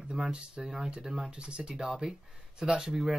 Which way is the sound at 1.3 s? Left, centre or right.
Right.